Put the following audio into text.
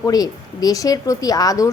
করে দেশের প্রতি আদর্শ।